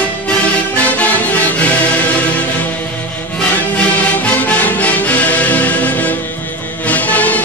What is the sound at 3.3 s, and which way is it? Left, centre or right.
Music, centre.